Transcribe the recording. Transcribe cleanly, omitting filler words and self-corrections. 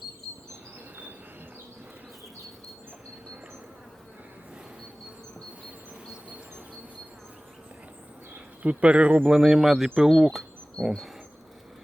Тут перероблений мед і пилок. Вон.